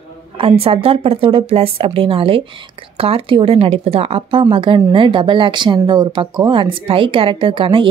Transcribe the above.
And Sardar படத்தோட plus அப்படின்னாலே கார்த்தியோட நடிப்பு தான். அப்பா மகன்னு டபுள் ஆக்ஷனில் ஒரு பக்கம், அண்ட் ஸ்பை கேரக்டருக்கான.